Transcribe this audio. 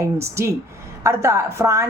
Einstein. അടുത്ത.